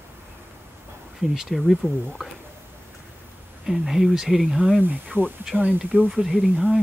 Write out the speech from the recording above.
Finished our river walk, and he was heading home. He caught the train to Guildford heading home.